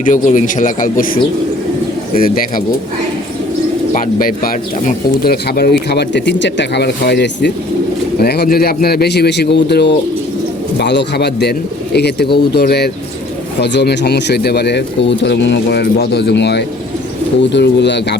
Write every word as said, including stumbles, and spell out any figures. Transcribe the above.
Video করবো ইনশাল্লাহ কাল পরশু দেখাবো part by part. আমার কবুতরের খাবার, ওই খাবারটা তিন চারটা খাবার খাওয়াই যাচ্ছি। মানে এখন যদি আপনারা বেশি বেশি কবুতরও ভালো খাবার দেন, এক্ষেত্রে কবুতরের হজমে সমস্যা হইতে পারে, কবুতরের মনে করেন বদহজম হয়, কবুতরগুলো।